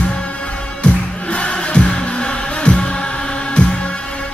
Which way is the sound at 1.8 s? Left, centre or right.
Left.